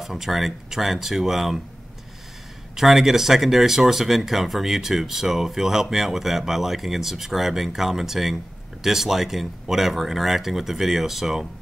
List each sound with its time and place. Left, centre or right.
0.0 s speech: centre
2.7 s speech: centre